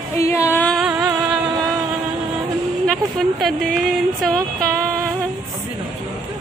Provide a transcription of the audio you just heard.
Ayan! Nakapunta din sa wakas.